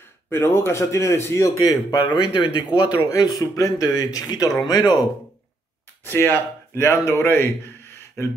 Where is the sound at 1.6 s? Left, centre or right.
Left.